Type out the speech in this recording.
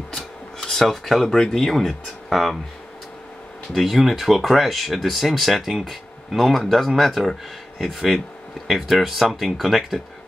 Self-calibrate the unit. The unit will crash at the same setting. No, it doesn't matter if there's something connected.